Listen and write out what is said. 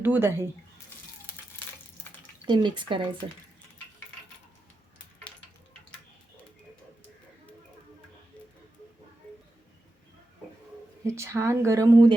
दूध आहे ते मिक्स करायचं. हे छान गरम होऊ.